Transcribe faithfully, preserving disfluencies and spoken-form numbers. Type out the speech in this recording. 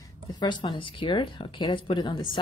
The first one is cured. Okay, let's put it on the side.